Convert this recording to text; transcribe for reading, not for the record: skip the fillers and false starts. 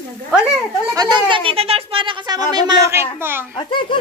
Ulit, ulit, O, doon ka, Tita Dors, para kasama mo yung mga cake mo. O, sige.